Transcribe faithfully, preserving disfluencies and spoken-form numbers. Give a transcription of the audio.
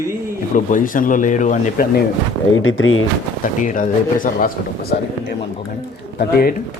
ఇప్పుడు పొజిషన్లో లేడు అని చెప్పి అన్ని eighty three thirty eight అది ఎప్పుడు సార్ రాసుకుంటాం ఒకసారి ఏమనుకోకండి. Thirty eight.